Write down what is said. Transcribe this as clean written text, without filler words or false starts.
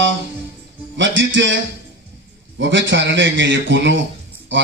Maditte wabecwalone i ngeye kunnu.